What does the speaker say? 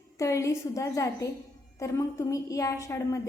तळलीसुद्धा जाते. तर मग तुम्ही या आषाढमध्ये.